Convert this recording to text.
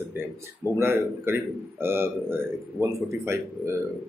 सकते हैं। बुमराह करीब 145।